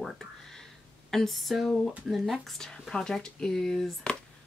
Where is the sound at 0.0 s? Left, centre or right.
Centre.